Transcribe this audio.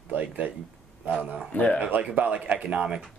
like that. I don't know. Yeah. Like about like economic.